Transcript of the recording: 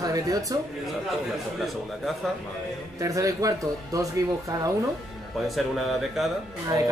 De BT8. Exacto, la segunda caja. Tercero y cuarto, dos Gibos cada uno. Pueden ser una de cada. Una de